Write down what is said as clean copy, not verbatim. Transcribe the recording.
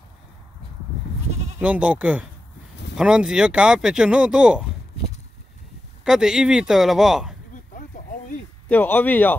Rong đầu cơ. Họ nói gì cả bây giờ nó多，cái thì一位得了吧？对，二位呀。